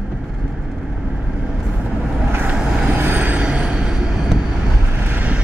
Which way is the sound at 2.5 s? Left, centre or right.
Centre.